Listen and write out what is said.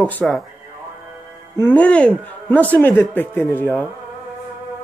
Yoksa. Nereye, nasıl medet beklenir ya?